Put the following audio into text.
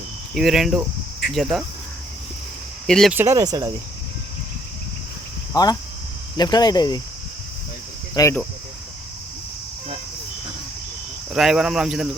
ఇవి రెండు జత. ఇది లెఫ్ట్ సైడా, రైట్ సైడ్ అది? అవునా, లెఫ్ట్ రైట్? ఇది రైట్. రాయవరం రామచంద్ర.